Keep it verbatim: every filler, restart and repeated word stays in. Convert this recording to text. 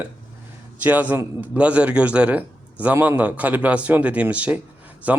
Cihazın lazer gözleri zamanla kalibrasyon dediğimiz şey.